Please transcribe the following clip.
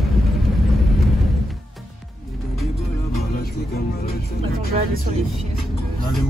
Attends, je vais aller sur les films.